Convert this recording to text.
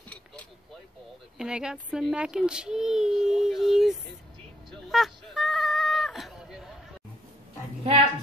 And I got some mac and cheese. Cat.